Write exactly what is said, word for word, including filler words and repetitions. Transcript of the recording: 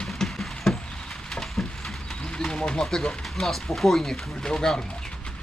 Nigdy nie można tego na spokojnie, kurde, ogarnąć.